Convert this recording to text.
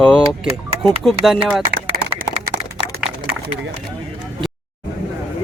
Okay, खूप खूप धन्यवाद.